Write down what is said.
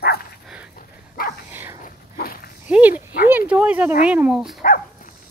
He enjoys other animals.